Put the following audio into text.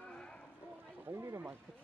Only the